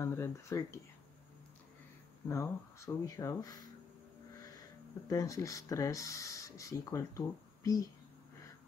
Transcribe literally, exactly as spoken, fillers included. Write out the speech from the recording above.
hundred thirty. Now, so we have the tensile stress is equal to P.